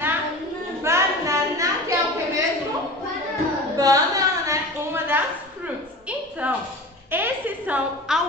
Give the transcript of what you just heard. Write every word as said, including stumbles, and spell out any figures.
Banana, que é o que mesmo? Banana. Banana, uma das fruits. Então, esses são.